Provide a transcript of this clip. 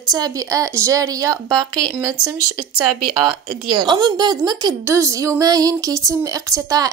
التعبئه جارية، باقي ما تمش التعبئه ديالها. ومن بعد ما كدوز يومين كيتم اقتطاع.